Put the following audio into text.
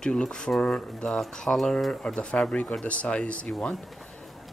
To look for the color or the fabric or the size you want.